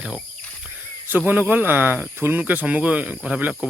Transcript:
থাকক। চ' বন্ধুসকল, থুলমূলকৈ চমুকৈ কথাবিলাক ক'ব।